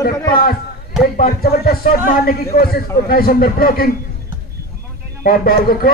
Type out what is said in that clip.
पास एक बार जबरदस्त शॉट मारने की कोशिश, उतना ही सुंदर ब्लॉकिंग और बॉल को।